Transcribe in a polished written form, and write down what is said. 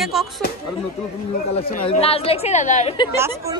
কওকচোন। আৰু নতুন নতুন নিউ কালেকশ্যন আহিব। লাজ লাগিছে দাদাৰ। লাজ।